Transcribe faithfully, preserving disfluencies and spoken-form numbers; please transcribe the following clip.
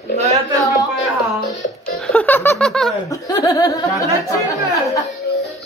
No ja też bym pojechała. Lecimy!